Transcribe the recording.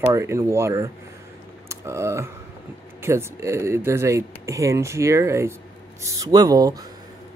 Part in water, because there's a hinge here, a swivel.